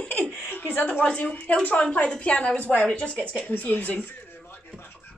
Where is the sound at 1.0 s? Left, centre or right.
Left.